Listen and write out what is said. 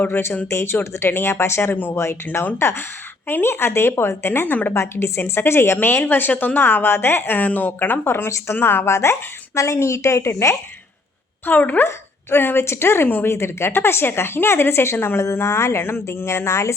Powder വെച്ചൊന്ന് തേച്ച് കൊടുത്തിട്ടുണ്ടെങ്കിൽ ആ പശ റിമൂവ് ആയിട്ടുണ്ടാവും കേട്ടോ. ഇനി അതേപോലെ തന്നെ നമ്മുടെ ബാക്കി ഡിസൈൻസൊക്കെ ചെയ്യാം. മേൽവശത്തൊന്നും ആവാതെ നോക്കണം, പുറം വശത്തൊന്നും ആവാതെ നല്ല നീറ്റായിട്ട് തന്നെ പൗഡർ വെച്ചിട്ട് റിമൂവ് ചെയ്തെടുക്കുക കേട്ടോ പശയൊക്കെ. ഇനി അതിന് ശേഷം നമ്മളിത് നാലെണ്ണം ഇതിങ്ങനെ നാല്